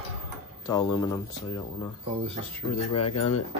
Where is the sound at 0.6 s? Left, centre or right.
Centre.